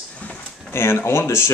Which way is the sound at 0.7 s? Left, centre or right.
Left.